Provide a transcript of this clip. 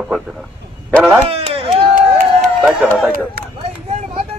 ಕೇಳ್ಕೊಳ್ತೀನಿ. ಏನಣ್ಣ? Thank you, thank you.